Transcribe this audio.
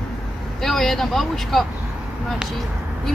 Evo jedna babuška, znači.